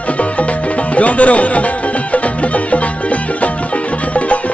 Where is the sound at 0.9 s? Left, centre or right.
Left.